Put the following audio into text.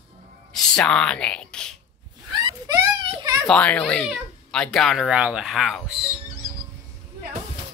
Sonic. Finally, I got her out of the house. No.